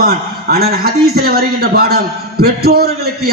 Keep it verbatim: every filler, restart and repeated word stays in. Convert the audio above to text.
ஆனால் ஹதீஸில் வருகின்ற பாடம், பெற்றோர்களுக்கு.